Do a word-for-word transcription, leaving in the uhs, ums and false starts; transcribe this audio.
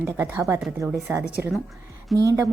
കഥാപാത്രത്തിലൂടെ സാധിച്ചിരുന്നു. നീണ്ട.